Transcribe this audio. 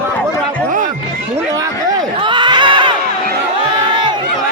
หมุนออก หมุนออก เฮ้ย